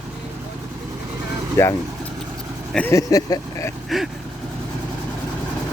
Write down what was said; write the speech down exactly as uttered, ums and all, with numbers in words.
ยัง